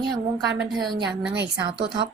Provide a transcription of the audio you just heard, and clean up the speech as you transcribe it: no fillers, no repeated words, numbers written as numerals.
แห่งวงการบันเทิงอย่างนางเอกสาวตัวท็อป